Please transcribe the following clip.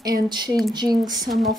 and changing some of